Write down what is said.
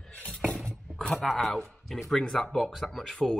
Cut that out, and it brings that box that much forward.